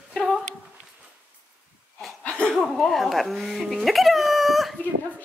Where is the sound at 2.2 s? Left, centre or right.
Left.